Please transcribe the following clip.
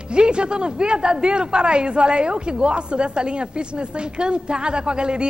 Gente, eu tô no verdadeiro paraíso. Olha, eu que gosto dessa linha fitness, estou encantada com a galeria.